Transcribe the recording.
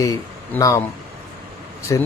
நாம்.